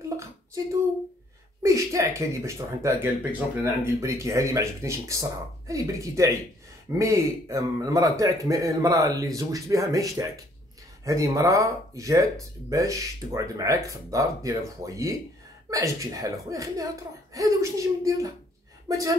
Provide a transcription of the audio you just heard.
طلقها، c'est tout. ماهيش تاعك هذه باش تروح انت قال par exemple أنا عندي ال briquet هذه ما عجبتنيش نكسرها، هذه briquet تاعي. Mais المرأة تاعك، المرأة اللي زوجت بها ماهيش تاعك، هذه مراة جات باش تقعد معاك في الدار دير foyer، ما عجبكش الحال أخويا خليها تروح، هذا واش نجم ندير لها؟ ما تفهم.